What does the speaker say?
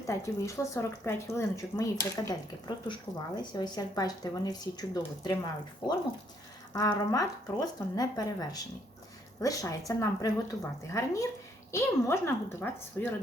Результаті вийшло 45 хвилиночок, мої фрикадельки протушкувалися. Ось, як бачите, вони всі чудово тримають форму, а аромат просто неперевершений. Лишається нам приготувати гарнір, і можна годувати свою родину.